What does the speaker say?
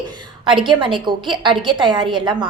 ಅಡುಗೆ ಮನೆಗೆ ಹೋಗಿ ಅಡುಗೆ ತಯಾರಿ ಎಲ್ಲ.